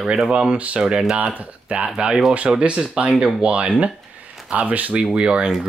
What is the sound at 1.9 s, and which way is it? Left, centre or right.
Speech, centre.